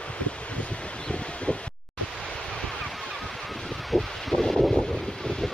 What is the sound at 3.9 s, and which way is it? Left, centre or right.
Wind noise, centre.